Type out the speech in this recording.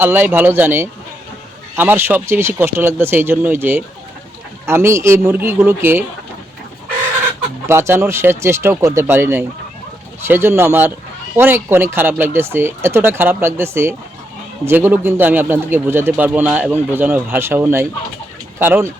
আল্লাহ ভালো জানে। আমার সবচেয়ে বেশি কষ্ট লাগতেছে এই জন্যই যে আমি এই মুরগিগুলোকে বাঁচানোর শেষ চেষ্টাও করতে পারি নাই, সেজন্য আমার অনেক অনেক খারাপ লাগতেছে, এতটা খারাপ লাগতেছে যেগুলো কিন্তু আমি আপনাদেরকে বোঝাতে পারবো না এবং বোঝানোর ভাষাও নাই। কারণ